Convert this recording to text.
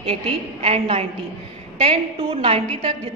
80 and 90। 10 to 90 तक।